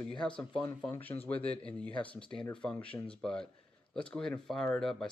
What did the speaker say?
So you have some fun functions with it and you have some standard functions, but let's go ahead and fire it up by